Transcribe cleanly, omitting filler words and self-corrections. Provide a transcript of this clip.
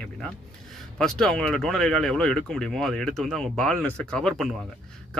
அப்படின்னா, ஃபஸ்ட்டு அவங்களோட டோனர் ஏரியாவில் எவ்வளோ எடுக்க முடியுமோ அதை எடுத்து வந்து அவங்க பால்னஸை கவர் பண்ணுவாங்க.